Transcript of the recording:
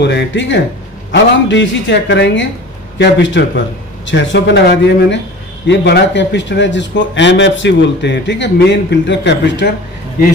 हो रहे हैं, ठीक है। अब हम डीसी चेक करेंगे कैपेसिटर पर, 600 पे लगा दिया मैंने। ये बड़ा कैपेसिटर है जिसको MFC बोलते हैं, ठीक है, main filter capacitor. ये।